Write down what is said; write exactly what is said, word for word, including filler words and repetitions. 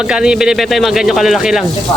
Magkano yung binibenta yung mga ganyan kalalaki lang?